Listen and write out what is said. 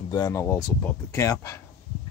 Then I'll also pop the cap.